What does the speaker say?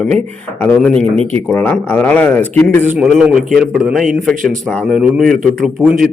அதை வந்து நீங்கள் நீக்கிக் கொள்ளலாம். அதனால் ஸ்கின் டிசீஸ் முதல்ல உங்களுக்கு ஏற்படுதுன்னா இன்ஃபெக்ஷன்ஸ் தான். அந்த நுண்ணுயிர் தொற்று, பூஞ்சி.